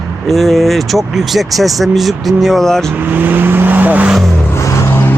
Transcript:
Çok yüksek sesle müzik dinliyorlar. Bak.